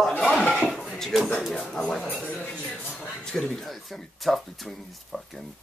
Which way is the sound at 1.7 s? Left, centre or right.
Centre.